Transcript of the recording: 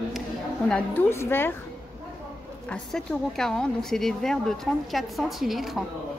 On a 12 verres à 7,40 €, donc c'est des verres de 34 centilitres.